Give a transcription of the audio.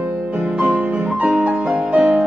(no speech)